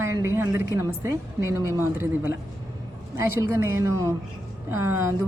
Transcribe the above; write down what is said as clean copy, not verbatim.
Hi అండి, అందరికీ నమస్తే. నేను మీ మాధురి దివ్వల. యాక్చువల్గా నేను